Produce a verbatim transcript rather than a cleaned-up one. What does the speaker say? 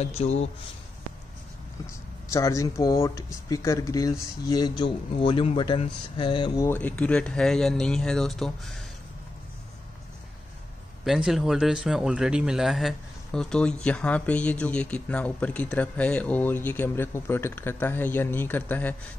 जो charging port, speaker grills, ये जो वॉल्यूम बटन्स है वो एक्यूरेट है या नहीं है दोस्तों। पेंसिल होल्डर इसमें ऑलरेडी मिला है दोस्तों। यहाँ पे ये जो ये कितना ऊपर की तरफ है और ये कैमरे को प्रोटेक्ट करता है या नहीं करता है।